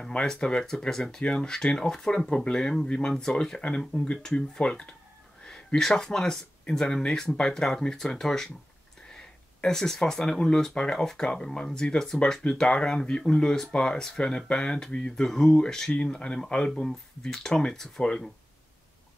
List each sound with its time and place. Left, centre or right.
0.1 s speech: centre
5.4 s a sound: centre
5.8 s speech: centre